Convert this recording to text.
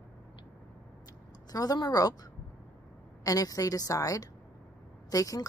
Throw them a rope, and if they decide, they can